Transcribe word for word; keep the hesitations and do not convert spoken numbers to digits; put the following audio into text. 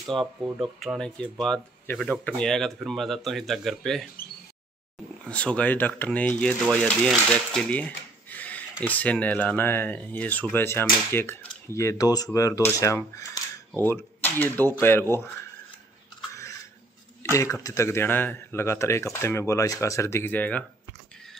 तो आपको डॉक्टर आने के बाद या फिर डॉक्टर नहीं आएगा तो फिर मैं जाता हूँ सीधा घर पे। So guys, doctor ने ये दवाइयाँ दी हैं जैक के लिए, इससे नहलाना है। ये सुबह शाम एक एक, ये दो सुबह और दो शाम, और ये दो पैर को एक हफ्ते तक देना है लगातार। एक हफ्ते में बोला इसका असर दिख जाएगा।